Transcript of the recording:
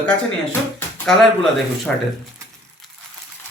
কাছে নিয়ে এসো, কালারগুলো দেখো শার্টের।